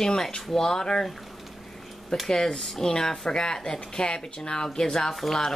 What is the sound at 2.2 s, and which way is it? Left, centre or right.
Speech, centre.